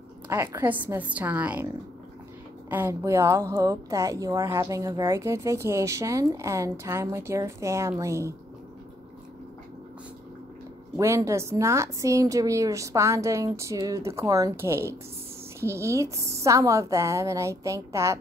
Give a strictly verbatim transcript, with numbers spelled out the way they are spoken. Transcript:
At Christmas time. And we all hope that you are having a very good vacation and time with your family. Win does not seem to be responding to the corn cakes. He eats some of them, and I think that